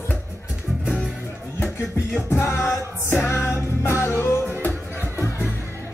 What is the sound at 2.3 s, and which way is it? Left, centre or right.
Music, left.